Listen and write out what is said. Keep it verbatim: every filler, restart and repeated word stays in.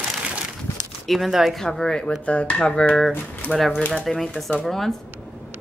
Even though I cover it with the cover, whatever that they make, the silver ones.